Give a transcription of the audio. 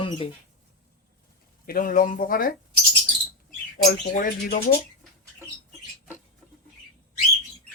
এরকম লম্বা করে অল্প করে দিয়ে দেবো।